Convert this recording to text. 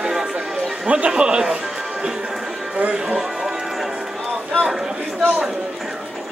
What the fuck? Oh no! He's stolen!